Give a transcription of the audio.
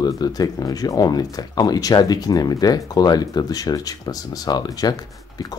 Teknoloji Omnitech. Ama içerideki nemi de kolaylıkla dışarı çıkmasını sağlayacak bir